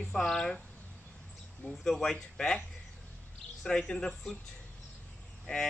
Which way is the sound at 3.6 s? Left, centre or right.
Centre.